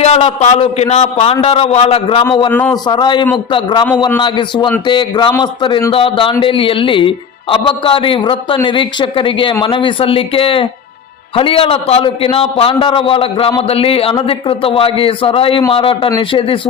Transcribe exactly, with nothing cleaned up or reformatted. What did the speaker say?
ಹಳಿಯಾಳ ತಾಲೂಕಿನ ಪಾಂಡರವಾಳ ಗ್ರಾಮವನ್ನು ಸರಾಯಿ ಮುಕ್ತ ಗ್ರಾಮವನ್ನಾಗಿಸುವಂತೆ ಗ್ರಾಮಸ್ಥರಿಂದ ದಾಂಡೇಲಿಯಲ್ಲಿ ಅಬಕಾರಿ ವೃತ್ತ ನಿರೀಕ್ಷಕರಿಗೆ ಮನವಿ ಸಲ್ಲಿಕೆ. ಹಳಿಯಾಳ ತಾಲೂಕಿನ ಪಾಂಡರವಾಳ ಗ್ರಾಮದಲ್ಲಿ ಅನಧಿಕೃತವಾಗಿ ಸರಾಯಿ ಮಾರಾಟ ನಿಷೇಧಿಸುವ.